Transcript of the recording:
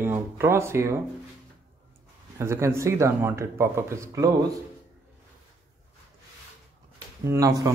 Across here, as you can see, the unwanted pop-up is closed. Now from